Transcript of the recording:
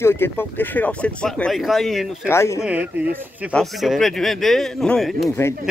180 para poder chegar aos 150. Vai caindo, 150, isso. Se for pedir o preço de vender, não vende. Não vende.